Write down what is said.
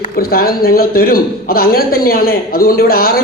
ഒരു സ്ഥാനം ഞങ്ങൾ തരും. അത് അങ്ങനെ തന്നെയാണ്. അതുകൊണ്ട് ഇവിടെ